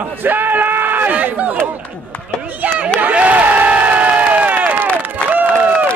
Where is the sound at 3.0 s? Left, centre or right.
Right.